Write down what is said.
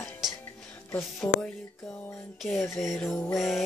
Before you go and give it away.